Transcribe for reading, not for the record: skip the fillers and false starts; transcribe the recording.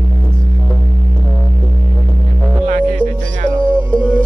Putar lagi DJ-nya lur.